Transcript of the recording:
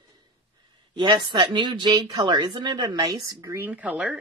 Yes, that new jade color. Isn't it a nice green color?